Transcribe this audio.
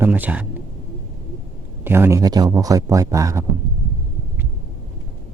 ธรรมชาติ แถวนี้เขาเจ้าบ่ค่อยปล่อยปลาครับผม